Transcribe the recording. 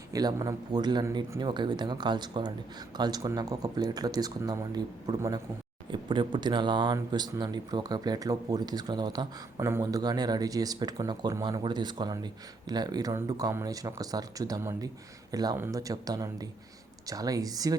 ఇలా మనం పూరీలన్నింటినీ ఒకే విధంగా కాల్చుకోవాలండి. కాల్చుకున్నాక ఒక ప్లేట్లో తీసుకుందామండి. ఇప్పుడు మనకు ఎప్పుడెప్పుడు తినాలా అనిపిస్తుందండి. ఇప్పుడు ఒక ప్లేట్లో పూరి తీసుకున్న తర్వాత మనం ముందుగానే రెడీ చేసి పెట్టుకున్న కుర్మాను కూడా తీసుకోవాలండి. ఇలా ఈ రెండు కాంబినేషన్ ఒకసారి చూద్దామండి. ఎలా ఉందో చెప్తానండి. చాలా ఈజీగా.